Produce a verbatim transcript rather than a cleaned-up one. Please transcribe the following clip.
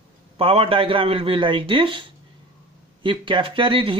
Power diagram will be like this. If capacitor is